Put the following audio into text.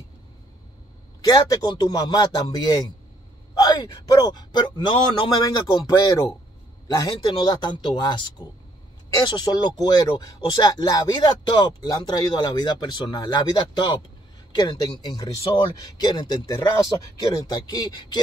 Quédate con tu mamá también. Ay, pero, no, no me venga con pero. La gente no da tanto asco. Esos son los cueros. O sea, la vida top la han traído a la vida personal. La vida top. Quieren estar en resort, quieren estar en terraza, quieren estar aquí, quieren.